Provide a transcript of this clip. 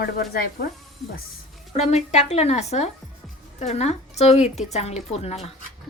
चिमटभर जायफळ बस. थोडं मीठ टाकलं ना असं तर ना चव येते चांगली पुरणाला.